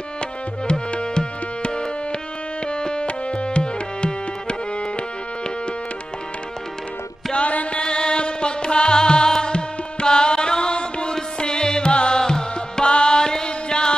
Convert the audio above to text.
چرن پکھا کرو گر سیوا بار۔